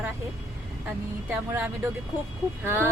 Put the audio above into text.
आहे आणि त्यामुळे आम्ही दोघे खूप खूप.